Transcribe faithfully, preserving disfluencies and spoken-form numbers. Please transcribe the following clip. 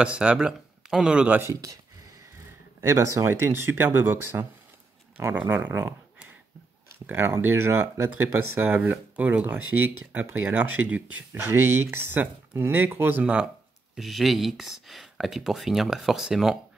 Passable en holographique. Et ben ça aurait été une superbe box. Hein. Oh là là là là. Donc, alors déjà, la Trépassable holographique. Après, il y a l'Archiduc G X, Necrozma G X. Et puis pour finir, bah forcément,